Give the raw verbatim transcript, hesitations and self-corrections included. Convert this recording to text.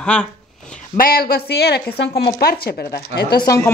Ajá. Vaya, algo así era, que son como parches, ¿verdad? Ajá, estos son sí.